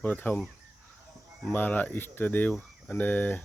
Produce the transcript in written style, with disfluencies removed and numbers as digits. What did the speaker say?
પ્રથમ મારા ઈષ્ટદેવ અને